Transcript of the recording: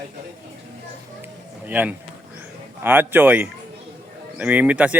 Ayan. Achoy. Namimita si